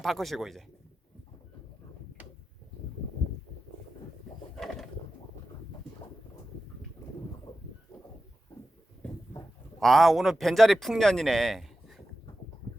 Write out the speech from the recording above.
바꾸시고 이제. 아, 오늘 벤자리 풍년이네.